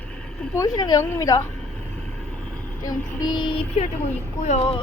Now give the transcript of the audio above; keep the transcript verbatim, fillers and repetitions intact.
보이시는 게 연기입니다. 지금 불이 피워지고 있고요.